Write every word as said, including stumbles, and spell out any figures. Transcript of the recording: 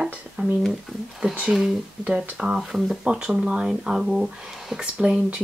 I mean, the two that are from the bottom line, I will explain to